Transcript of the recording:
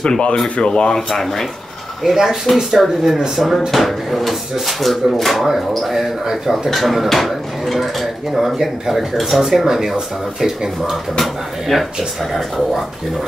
It's been bothering me for a long time, right? It actually started in the summertime. It was just for a little while, and I felt it coming on, and you know, I'm getting pedicures, so I was getting my nails done. I'm taping them up and all that. And I gotta grow up, you know.